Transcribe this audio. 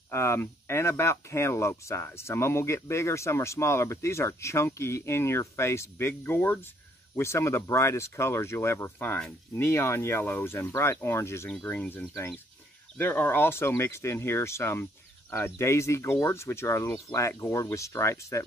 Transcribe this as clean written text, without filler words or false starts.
and about cantaloupe size. Some of them will get bigger, some are smaller, but these are chunky, in-your-face big gourds with some of the brightest colors you'll ever find. Neon yellows and bright oranges and greens and things. There are also mixed in here some daisy gourds, which are a little flat gourd with stripes that